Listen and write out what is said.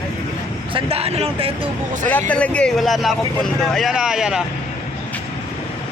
100 na lang tayo tubo ko sa Wala talaga eh, wala na akong pondo. Ayan na, ayan na.